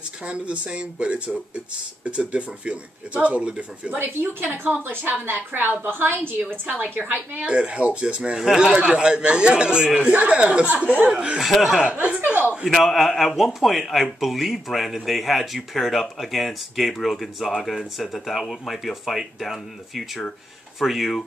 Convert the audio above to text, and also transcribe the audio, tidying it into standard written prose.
It's kind of the same, but it's a different feeling. It's a totally different feeling. But if you can accomplish having that crowd behind you, it's kind of like your hype man. It helps, yes, ma'am. It is like your hype man. Yes, yes. That's cool. You know, at one point, I believe, Brandon, they had you paired up against Gabriel Gonzaga and said that that might be a fight down in the future for you.